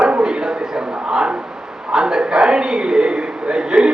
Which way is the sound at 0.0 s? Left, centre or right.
Right.